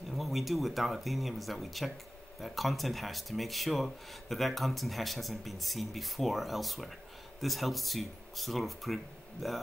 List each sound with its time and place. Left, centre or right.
0.1 s speech: centre